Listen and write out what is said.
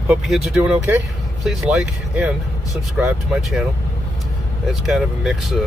Hope kids are doing okay. Please like and subscribe to my channel. It's kind of a mix